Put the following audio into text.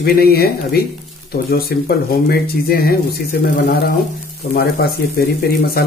भी नहीं है अभी, तो जो सिंपल होममेड चीज़ें हैं उसी से मैं बना रहा हूँ। तो हमारे पास ये पेरी पेरी मसाला।